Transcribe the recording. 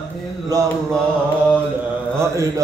إلا الله، لا.